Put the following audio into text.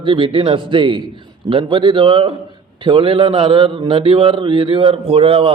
भीती नसते. गणपतीजवळ ठेवलेला नारळ नदीवर, विहिरीवर फोडावा.